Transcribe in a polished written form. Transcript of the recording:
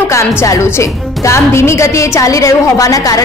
કામ ચાલુ છે. કામ ધીમી ગતિએ ચાલી રહ્યું હોવાના કારણે.